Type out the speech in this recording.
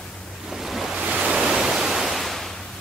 (no speech)